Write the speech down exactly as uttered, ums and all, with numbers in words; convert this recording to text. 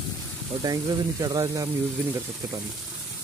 और टैंक में भी नहीं चढ़ रहा, इसलिए हम यूज़ भी नहीं कर सकते पानी।